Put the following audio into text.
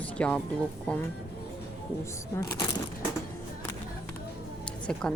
З яблуком. Вкусно. Це.